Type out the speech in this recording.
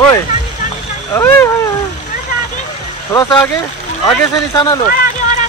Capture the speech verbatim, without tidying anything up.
ओए, थोड़ा सा आगे, आगे से निशाना लो।